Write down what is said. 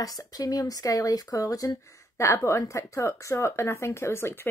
This premium Skylife collagen that I bought on TikTok shop, and I think it was like